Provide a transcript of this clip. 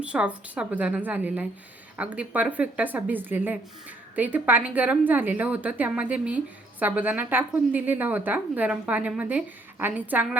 Soft साबुदाणा झालेला आहे, अगदी परफेक्ट असा भिजलेला आहे. तर इथे पाणी गरम झालेलं होतं, त्यामध्ये मी साबुदाणा टाकून दिलेला होता गरम पाण्यामध्ये आणि चांगला.